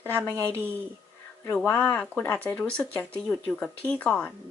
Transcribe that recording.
จะทำยังไงดี หรือว่าคุณอาจจะรู้สึกอยากจะหยุดอยู่กับที่ก่อน